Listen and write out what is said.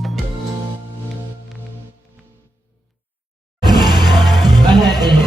Go ahead and